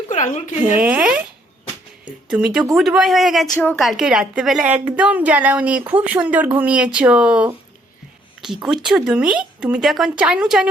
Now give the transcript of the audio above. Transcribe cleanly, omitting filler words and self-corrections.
হ্যাঁ, তুমি তো গুড বয় হয়ে গেছো। কালকে রাত্রেবেলা একদম জ্বালাওনি, খুব সুন্দর ঘুমিয়েছো। কি করছো তুমি? তুমি তো এখন চানু চানু।